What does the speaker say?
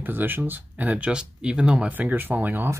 Positions, and it just, even though my finger's falling off,